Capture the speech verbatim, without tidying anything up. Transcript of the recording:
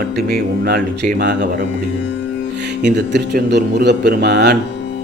மட்டுமே உன்னால் நிச்சயமாக வர முடியும். இந்த திருச்செந்தூர் முருகப்பெருமான்.